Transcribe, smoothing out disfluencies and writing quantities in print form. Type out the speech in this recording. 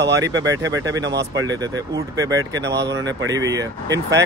सवारी पे बैठे बैठे भी नमाज़ पढ़ लेते थे, ऊँट पे बैठ के नमाज़ उन्होंने पढ़ी हुई है। इनफैक्ट।